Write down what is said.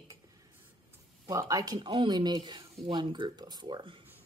Well, I can only make one group of 4.